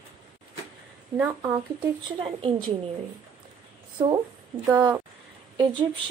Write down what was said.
Now, architecture and engineering. So the Egyptian